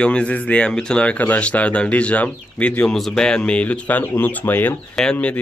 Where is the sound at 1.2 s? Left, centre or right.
Left.